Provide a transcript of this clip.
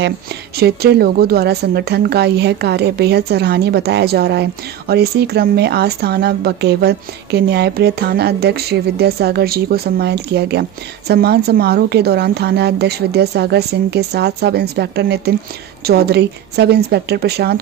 है। क्षेत्रीय लोगों द्वारा संगठन का यह कार्य बेहद सराहनीय बताया जा रहा है और इसी क्रम में आज थाना बकेवर के न्यायप्रिय थाना अध्यक्ष श्री विद्यासागर जी को सम्मानित किया गया। सम्मान समारोह के दौरान थाना अध्यक्ष विद्यासागर सिंह के साथ sub inspector Nitin Chaudhary, sub inspector Prashant.